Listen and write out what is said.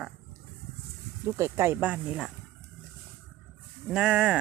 อยู่ใกล้ๆบ้านนี่ล่ะ หน้า